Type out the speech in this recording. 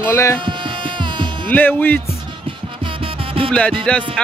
Congolais, les 8 double Adidas.